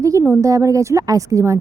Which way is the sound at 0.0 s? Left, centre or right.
Centre.